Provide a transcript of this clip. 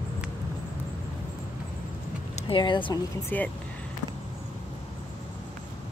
Here, this one, you can see it.